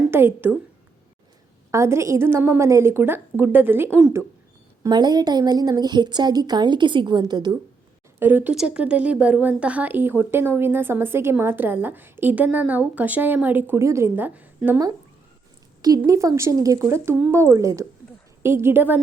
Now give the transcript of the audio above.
ಕಾಣ್ತಾ ಇತ್ತು. ಆದರೆ ಇದು ನಮ್ಮ ಮನೆಯಲ್ಲಿ ಕೂಡ ಗುಡ್ಡದಲ್ಲಿ ಉಂಟು. ಮಳೆಯ ಟೈಮಲ್ಲಿ ನಮಗೆ ಹೆಚ್ಚಾಗಿ ಕಾಣಲಿಕ್ಕೆ ಸಿಗುವಂಥದ್ದು. ಋತುಚಕ್ರದಲ್ಲಿ ಬರುವಂತಹ ಈ ಹೊಟ್ಟೆ ನೋವಿನ ಸಮಸ್ಯೆಗೆ ಮಾತ್ರ ಅಲ್ಲ, ಇದನ್ನು ನಾವು ಕಷಾಯ ಮಾಡಿ ಕುಡಿಯೋದ್ರಿಂದ ನಮ್ಮ ಕಿಡ್ನಿ ಫಂಕ್ಷನ್ಗೆ ಕೂಡ ತುಂಬ ಒಳ್ಳೆಯದು. ಈ ಗಿಡವನ್ನು.